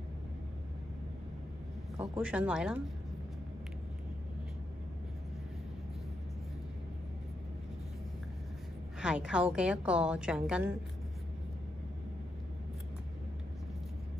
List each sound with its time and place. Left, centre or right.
2.0 s a woman's voice: centre
9.0 s a woman's voice: centre